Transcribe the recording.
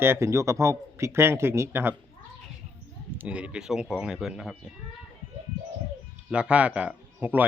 แต่ขึ้นอยู่กับเฮาพลิกแพลงเทคนิคนะครับ นี่ก็สิไปส่งของให้เพิ่นนะครับนี่ ราคาก็600